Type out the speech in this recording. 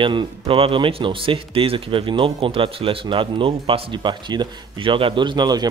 Provavelmente não, certeza que vai vir novo contrato selecionado, novo passe de partida, jogadores na lojinha.